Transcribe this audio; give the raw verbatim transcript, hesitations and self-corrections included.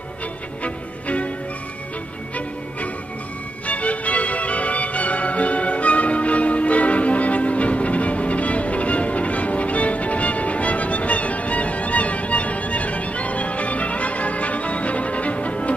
(no speech)